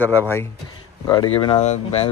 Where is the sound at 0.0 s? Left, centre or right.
Centre.